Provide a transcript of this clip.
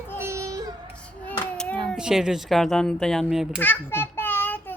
Şey rüzgardan da yanmayabilir.